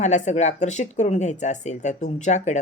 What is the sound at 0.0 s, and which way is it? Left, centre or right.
Speech, left.